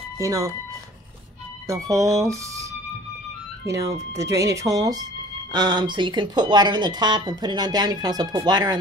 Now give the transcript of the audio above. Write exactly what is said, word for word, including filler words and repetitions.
you know, the holes, you know, the drainage holes. Um, so you can put water on the top and put it on down. You can also put water on